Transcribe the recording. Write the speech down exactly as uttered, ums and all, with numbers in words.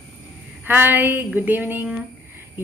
Hi, good evening.